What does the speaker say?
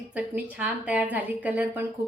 चटणी छान तयार झाली, कलर पण खूप.